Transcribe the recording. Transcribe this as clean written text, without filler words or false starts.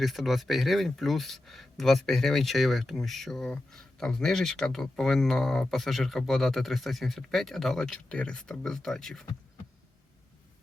425 гривень плюс 25 гривень чайових, тому що там знижечка, то повинна пасажирка була дати 375, а дала 400 без здачів.